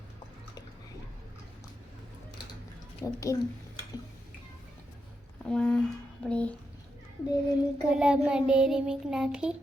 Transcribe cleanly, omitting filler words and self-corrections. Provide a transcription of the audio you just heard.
Okay, આમાં આપણે ગુલાબમાં dairy milk નાખી.